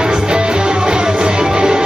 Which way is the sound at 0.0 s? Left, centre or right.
Right.